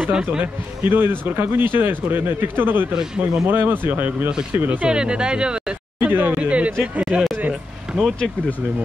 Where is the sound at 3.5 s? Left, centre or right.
Right.